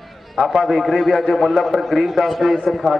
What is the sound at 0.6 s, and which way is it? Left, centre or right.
A man's voice, centre.